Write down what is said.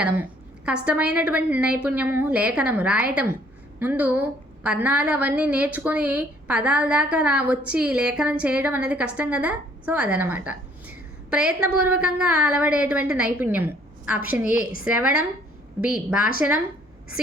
కష్టమైనటువంటి నైపుణ్యము లేఖనము, రాయటము. ముందు వర్ణాలు అవన్నీ నేర్చుకొని పదాల దాకా వచ్చి లేఖనం చేయడం అనేది కష్టం కదా. సో అదనమాట. ప్రయత్నపూర్వకంగా అలవడేటువంటి నైపుణ్యము. ఆప్షన్ ఏ శ్రవణం, బి భాషణం, సి.